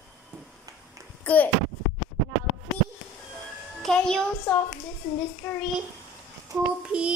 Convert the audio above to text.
Good. Now see, can you solve this mystery? Who pee?